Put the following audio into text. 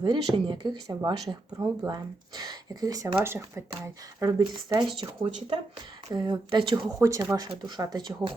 Вирішення якихось ваших проблем, якихось ваших питань. Робіть все, що хочете, те, чого хоче ваша душа, те, чого